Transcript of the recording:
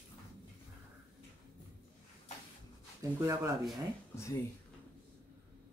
Ten cuidado con la vía, ¿eh? Sí.